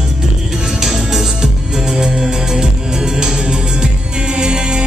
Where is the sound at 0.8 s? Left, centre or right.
Centre.